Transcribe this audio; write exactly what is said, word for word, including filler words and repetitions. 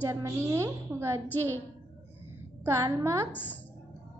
Germany में होगा। जे Karl Marx.